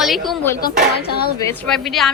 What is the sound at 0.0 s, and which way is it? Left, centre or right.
A woman's voice, centre.